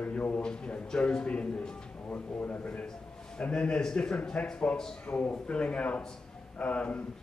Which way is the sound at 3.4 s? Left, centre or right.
Left.